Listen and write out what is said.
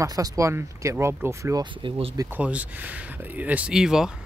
My first one get robbed or flew off, it was because it's either